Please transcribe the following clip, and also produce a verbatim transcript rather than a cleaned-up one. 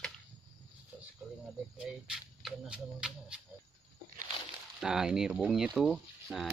Nah, ini rebungnya tuh. Nah.